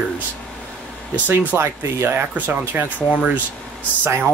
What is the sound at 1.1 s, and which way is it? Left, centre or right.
Speech, right.